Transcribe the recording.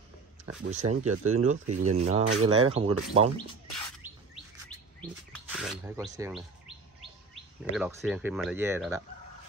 Buổi sáng chưa tưới nước thì nhìn nó cái lá nó không có được bóng. Em thấy coi sen này, những cái đọt sen khi mà nó ve rồi đó.